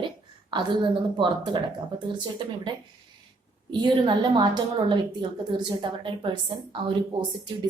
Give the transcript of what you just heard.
അതിൽ നിന്നൊന്ന് പുറത്ത് കിടക്കുക. അപ്പോൾ തീർച്ചയായിട്ടും ഇവിടെ ഈ ഒരു നല്ല മാറ്റങ്ങളുള്ള വ്യക്തികൾക്ക് തീർച്ചയായിട്ടും അവരുടെ ഒരു പേഴ്സൺ ആ ഒരു പോസിറ്റീവ്.